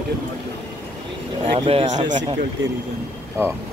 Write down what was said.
Did not know. This is security reason. Oh.